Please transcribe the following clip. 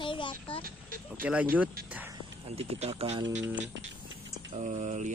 Oke, lanjut. Nanti kita akan lihat.